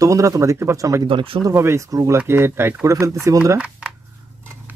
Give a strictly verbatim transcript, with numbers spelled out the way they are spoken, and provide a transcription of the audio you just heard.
তো বন্ধুরা, তোমরা দেখতে পাচ্ছ আমরা কিন্তু অনেক সুন্দরভাবে স্ক্রুগুলোকে টাইট করে ফেলতেছি বন্ধুরা।